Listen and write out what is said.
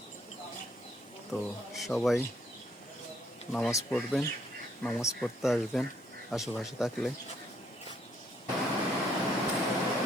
তো সবাই নামাজ পড়বেন, নামাজ পড়তে আসবেন আশেপাশে থাকলে।